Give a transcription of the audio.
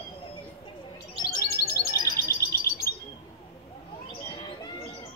(no speech)